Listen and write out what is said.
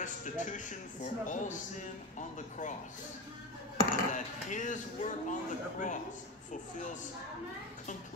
Restitution for all sin on the cross, and that his work on the cross fulfills completely.